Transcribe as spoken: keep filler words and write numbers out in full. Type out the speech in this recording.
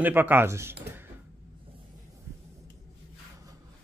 Не покажеш.